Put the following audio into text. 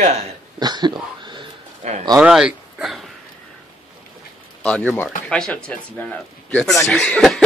God. All right. On your mark. If I show tits, you better not put on Get set. YouTube.